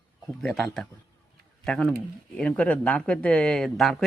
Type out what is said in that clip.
খুব বেতাল তখন। তখন এরকম করে দাঁড় করে দাঁড়।